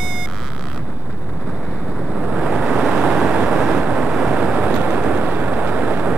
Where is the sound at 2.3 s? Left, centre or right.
Centre.